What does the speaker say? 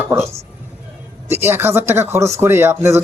খরচ। তো 1000 টাকা খরচ করে আপনি যদি